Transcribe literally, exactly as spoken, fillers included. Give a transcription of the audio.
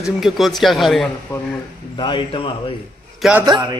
Gym के coach क्या खा रहे हैं? फॉर्मल डाइट में भाई। क्या आता है?